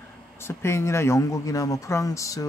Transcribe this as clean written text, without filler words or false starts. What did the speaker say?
스페인이나 영국이나 뭐 프랑스,